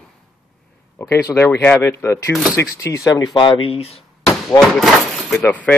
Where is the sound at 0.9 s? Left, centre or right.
Left.